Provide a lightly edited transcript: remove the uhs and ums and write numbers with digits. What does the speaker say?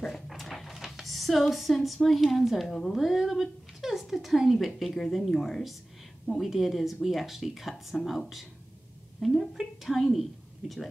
So since my hands are a little bit, just a tiny bit bigger than yours, what we did is we actually cut some out, and they're pretty tiny. Would you like